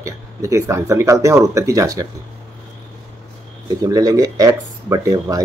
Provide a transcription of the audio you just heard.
क्या। देखिए इसका आंसर निकालते हैं और उत्तर की जांच करते हैं। देखिए हम ले लेंगे x बटे y।